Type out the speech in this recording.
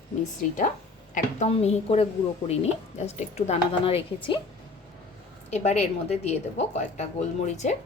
মিশ্রিটা একদম মিহি করে গুঁড়ো করিনি, জাস্ট একটু দানা দানা রেখেছি। এবারে এর মধ্যে দিয়ে দেবো কয়েকটা গোলমরিচের।